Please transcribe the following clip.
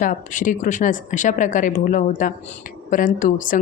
शाप श्रीकृष्णास अशा प्रकारे भोवला होता. परंतु.